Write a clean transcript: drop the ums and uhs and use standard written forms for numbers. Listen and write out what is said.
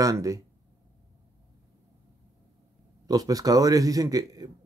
Grande. Los pescadores dicen que